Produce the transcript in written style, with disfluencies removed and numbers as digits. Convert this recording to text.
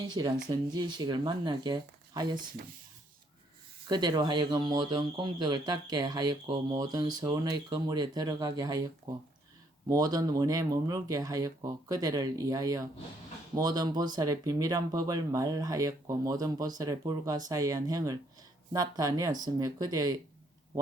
신실한 선지식을 만나게 하였습니다. 그대로 하여금 모든 공덕을 닦게 하였고 모든 서원의 그물에 들어가게 하였고 모든 원에 머물게 하였고 그대를 위하여 모든 보살의 비밀한 법을 말하였고 모든 보살의 불가사의한 행을 나타내었으며 그대와.